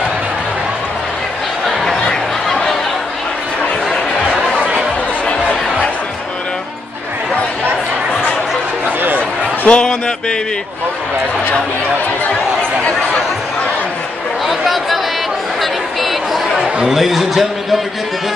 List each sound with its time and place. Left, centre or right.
9.7 s speech: left
14.5 s chatter: centre
16.5 s chatter: right
16.8 s a man's voice: centre